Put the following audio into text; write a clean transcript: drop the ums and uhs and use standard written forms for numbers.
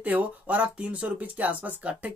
हो और आप 300 रुपीज के आसपास इकट्ठे।